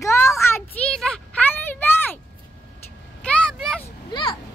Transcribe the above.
Go and see the Halloween night. Come, let's look.